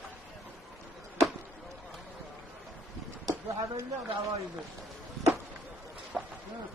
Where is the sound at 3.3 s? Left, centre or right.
Right.